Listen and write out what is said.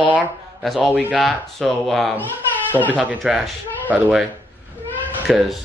That's all we got. So don't be talking trash, by the way, because.